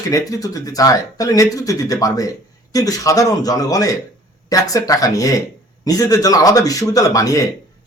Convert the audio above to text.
নেতৃত্ব দিতে চায় তাহলে নেতৃত্ব দিতে পারবে, কিন্তু সাধারণ জনগণের ট্যাক্সের টাকা নিয়ে নিজেদের জন্য আলাদা বিশ্ববিদ্যালয় বানিয়ে।